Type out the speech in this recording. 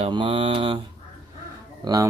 Mah.